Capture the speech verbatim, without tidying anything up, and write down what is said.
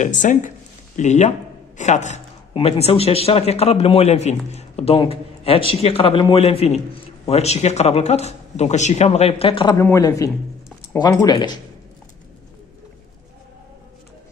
خمسة اللي هي أربعة. وما تنساوش هادشي راه كيقرب ل moins l'infini، donc هادشي كيقرب ل moins l'infini وهادشي كيقرب ل أربعة، donc هادشي كامل غيبقى يقرب ل moins l'infini، وغنقول علاش.